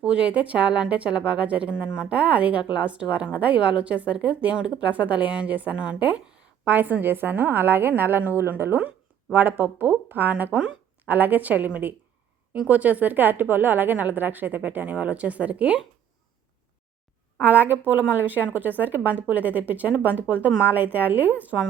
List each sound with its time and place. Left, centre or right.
0.0 s a woman's voice: right
17.4 s a woman's voice: right